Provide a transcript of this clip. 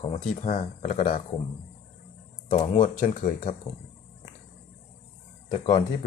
ของวันที่ 5 กรกฎาคม ต่องวดเช่นเคยครับผม แต่ก่อนที่